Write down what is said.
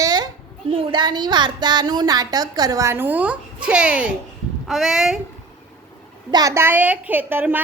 મૂડાની વાર્તાનું નાટક કરવાનું છે. હવે દાદાએ ખેતરમાં.